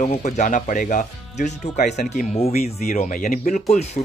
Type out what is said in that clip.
लोगों को जाना पड़ेगा जुजुत्सु काइसन की मूवी जीरो में, यानी बिल्कुल शुरू।